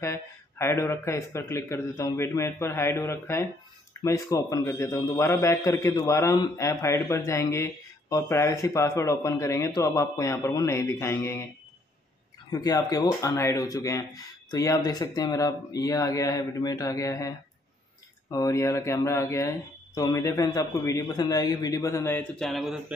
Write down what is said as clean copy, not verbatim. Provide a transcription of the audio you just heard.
है, हाइड हो रखा है, इस पर क्लिक कर देता हूँ। विडमेट पर हाइड हो रखा है, मैं इसको ओपन कर देता हूँ। दोबारा बैक करके दोबारा हम ऐप हाइड पर जाएंगे और privacy password open करेंगे तो अब आपको यहाँ पर वो नहीं दिखाएंगे क्योंकि आपके वो अनहाइड हो चुके हैं। तो ये आप देख सकते हैं मेरा ये आ गया है, विडमेट आ गया है और ये वाला कैमरा आ गया है। तो उम्मीद है फ्रेंड्स आपको वीडियो पसंद आएगी। वीडियो पसंद आए तो चैनल को सब्सक्राइब।